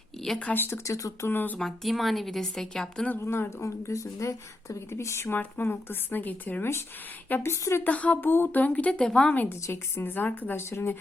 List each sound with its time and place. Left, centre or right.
0.2 s speech: centre
0.4 s speech: left
0.9 s speech: left
1.3 s speech: left
1.5 s a woman's voice: centre
3.2 s speech: left
7.9 s a woman's voice: centre
9.3 s speech: left
9.6 s speech: left